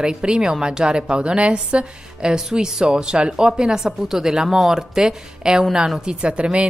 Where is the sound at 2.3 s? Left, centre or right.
Centre.